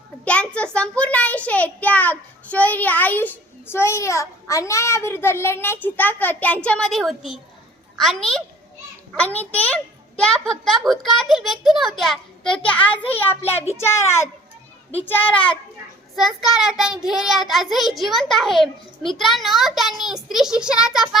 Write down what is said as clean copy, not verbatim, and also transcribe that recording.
त्यांचं संपूर्ण आयुष्य हे त्याग, शौर्य, अन्यायाविरुद्ध लढण्याची ताकद त्यांच्यामध्ये होती. आणि त्या फक्त भूतकाळातील व्यक्ती नव्हत्या, तर त्या आजही आपल्या विचारात, संस्कारात आणि धैर्यात आजही जिवंत आहे. मित्रांनो, त्यांनी स्त्री शिक्षणाचा.